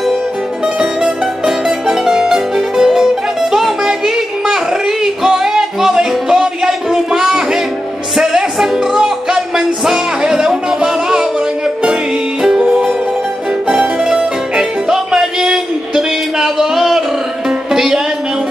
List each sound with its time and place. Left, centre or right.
0.7 s music: centre
3.5 s child singing: centre
8.2 s music: centre
13.7 s music: centre